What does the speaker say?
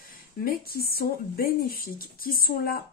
Mais qui sont bénéfiques, qui sont là.